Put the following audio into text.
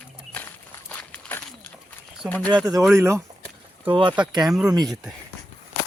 So मंडळी, आता जवळ इलो तो आता कॅमेरो मी घेते.